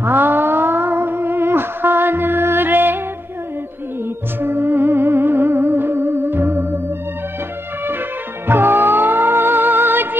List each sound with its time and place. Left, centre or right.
0.0 s music: right
4.4 s music: right
8.5 s music: right